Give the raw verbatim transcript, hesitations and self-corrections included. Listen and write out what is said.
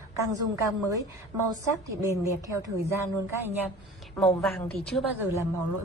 Càng dùng càng mới, màu sắc thì bền đẹp theo thời gian luôn các anh nha. Màu vàng thì chưa bao giờ là màu lỗi.